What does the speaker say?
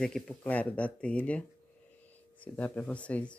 Aqui pro claro da telha, se dá pra vocês.